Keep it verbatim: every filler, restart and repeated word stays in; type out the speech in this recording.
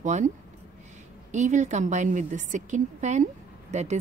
one. E will combine with the second pen, that is